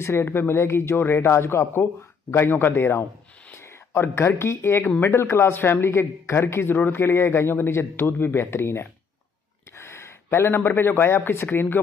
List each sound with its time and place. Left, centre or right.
0.0 s a man's voice: left